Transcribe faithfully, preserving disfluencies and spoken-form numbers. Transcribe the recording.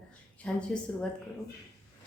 छानशी सुरुवात करू.